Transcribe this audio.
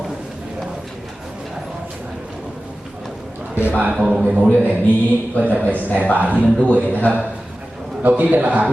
พยาบาลของโรงเมโมเรียลแห่งนี้ก็จะไป standby ที่นั่นด้วยนะครับ เราคิดกันราคา